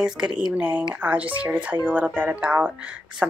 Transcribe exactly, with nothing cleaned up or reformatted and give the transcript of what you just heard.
Good evening. Uh, just here to tell you a little bit about something.